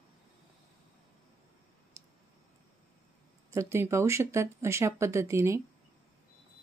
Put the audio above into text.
तर तुम्ही पाहू शकता अशा पद्धतीने.